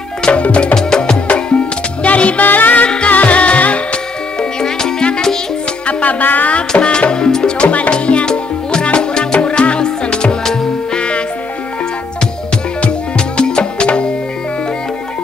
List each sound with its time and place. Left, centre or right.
0.2 s music: left
0.7 s music: centre; by 2.4 s left
2.4 s music: left
4.4 s music: centre
5.9 s music: left
6.7 s music: left
7.5 s music: left; by 10.7 s centre
11.0 s music: left
13.4 s music: left